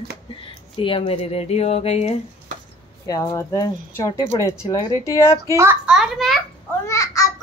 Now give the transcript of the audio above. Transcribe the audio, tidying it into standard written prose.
टिया मेरी रेडी हो गई है। क्या बात है, चोटी बड़ी अच्छी लग रही टिया आपकी। और मैं आपको।